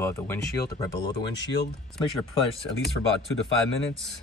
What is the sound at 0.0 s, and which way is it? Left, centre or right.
Speech, centre.